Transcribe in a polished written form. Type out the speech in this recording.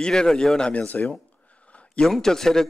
미래를 예언하면서요, 영적 세력.